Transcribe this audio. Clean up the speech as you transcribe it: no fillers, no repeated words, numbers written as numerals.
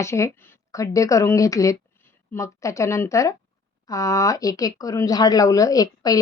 असे खड्डे करून घेतलेत. मग त्याच्यानंतर एक एक करून झाड लावलं. एक पहिले.